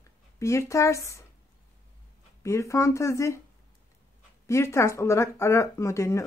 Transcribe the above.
Bir ters, bir fantazi, bir ters olarak ara modelini.